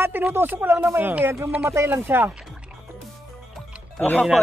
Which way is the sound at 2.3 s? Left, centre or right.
Centre.